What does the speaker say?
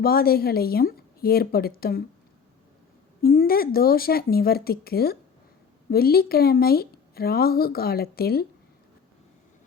உபாதைகளையும் ஏற்படுத்தும். இந்த தோஷ நிவர்த்திக்கு வெள்ளிக்கிழமை ராகு காலத்தில்.